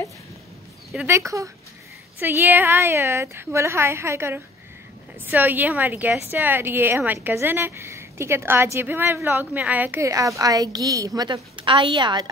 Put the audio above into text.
ये देखो, सो ये आयत, बोलो हाय हाय करो। सो ये हमारी गेस्ट है और ये हमारी कज़न है, ठीक है। तो आज ये भी हमारे व्लॉग में आया कर, अब आएगी, मतलब आई है आज।